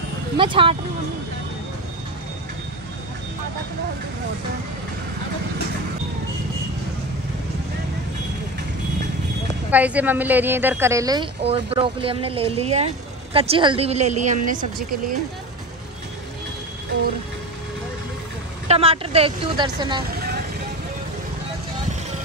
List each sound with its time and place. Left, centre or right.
0.4 s a woman's voice: centre
9.7 s a woman's voice: centre; by 15.1 s right
18.7 s a woman's voice: centre